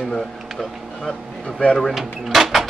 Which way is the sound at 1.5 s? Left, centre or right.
Centre.